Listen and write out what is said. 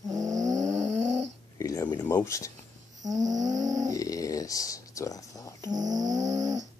You love me the most? Yes, that's what I thought.